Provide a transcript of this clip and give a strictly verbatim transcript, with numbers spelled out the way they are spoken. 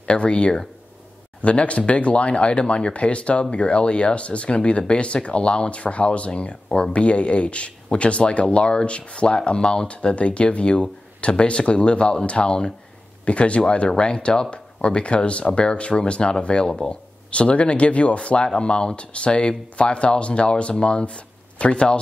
every year. The next big line item on your pay stub, your L E S, is gonna be the basic allowance for housing, or B A H, which is like a large flat amount that they give you to basically live out in town because you either ranked up or because a barracks room is not available. So they're gonna give you a flat amount, say five thousand dollars a month, three thousand